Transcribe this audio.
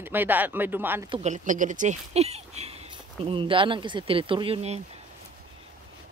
May dumaan dito, galit na galit siya. Yung daanan kasi teritoryo niya yan.